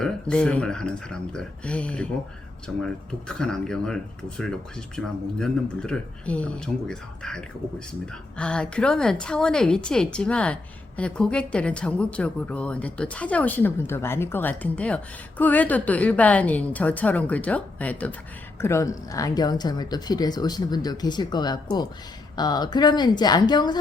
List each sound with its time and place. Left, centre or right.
0.0 s a woman's voice: centre
3.2 s a woman's voice: centre